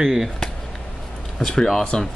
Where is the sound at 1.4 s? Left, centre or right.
Centre.